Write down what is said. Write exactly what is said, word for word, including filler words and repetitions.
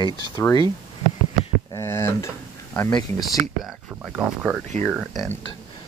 H three, and I'm making a seat back for my golf cart here, and